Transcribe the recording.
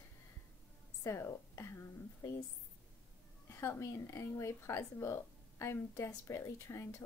So, please help me in any way possible. I'm desperately trying to